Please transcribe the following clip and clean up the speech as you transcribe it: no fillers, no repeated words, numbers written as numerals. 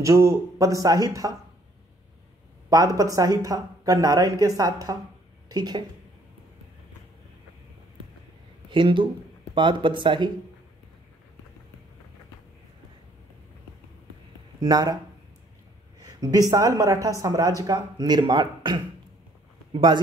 जो पदशाही था, पाद पदशाही था का नारा इनके साथ था, ठीक है। हिंदू पाद पदशाही नारा। विशाल मराठा साम्राज्य का निर्माण बाजी।